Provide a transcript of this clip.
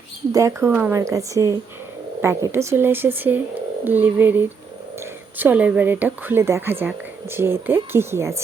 দেখো আমার কাছে প্যাকেটও চলে এসেছে ডেলিভারির। চলো এবার এটা খুলে দেখা যাক যে এতে কী কী আছে।